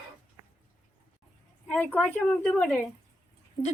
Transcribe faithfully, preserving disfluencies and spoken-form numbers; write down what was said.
এই কয় চামচ দেবো রে?